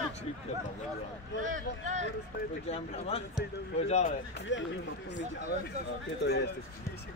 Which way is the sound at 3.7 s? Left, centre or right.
Left.